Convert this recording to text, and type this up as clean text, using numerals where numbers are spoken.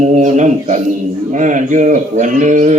มู่นำกันมาเยอะควรเด้